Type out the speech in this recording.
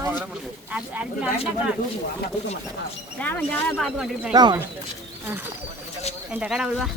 ராமன் ஜாம பார்த்து கொண்டிருப்பேன். என்ற கடவுள் வா.